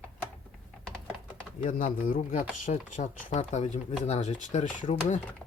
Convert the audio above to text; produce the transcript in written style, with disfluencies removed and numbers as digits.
Jedna, druga, trzecia, czwarta. Widzę na razie cztery śruby.